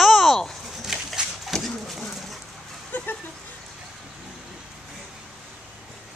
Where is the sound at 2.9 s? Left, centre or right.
Left.